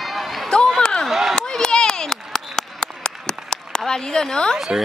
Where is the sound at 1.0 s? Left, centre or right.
Centre.